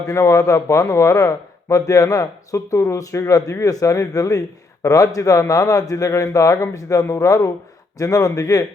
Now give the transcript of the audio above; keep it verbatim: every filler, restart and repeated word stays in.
ದಿನವಾದ ಭಾನುವಾರ ಮಧ್ಯಾಹ್ನ ಸುತ್ತೂರು ಶ್ರೀಗಳ ದಿವ್ಯ ಸಾನ್ನಿಧ್ಯದಲ್ಲಿ ರಾಜ್ಯದ ನಾನಾ ಜಿಲ್ಲೆಗಳಿಂದ ಆಗಮಿಸಿದ ನೂರಾರು ಜನರೊಂದಿಗೆ.